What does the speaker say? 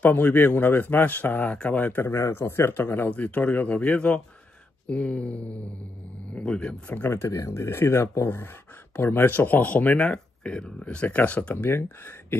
Va muy bien una vez más, acaba de terminar el concierto en el Auditorio de Oviedo. Muy bien, francamente bien, dirigida por el maestro Juanjo Mena, que es de casa también, y